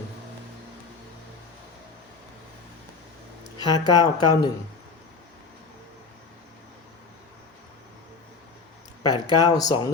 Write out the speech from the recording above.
5991 8921